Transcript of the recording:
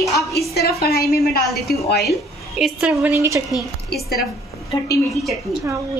अब इस तरफ कढ़ाई में मैं डाल देती हूँ ऑयल। इस तरफ बनेगी चटनी, इस तरफ खट्टी मीठी चटनी। हाँ।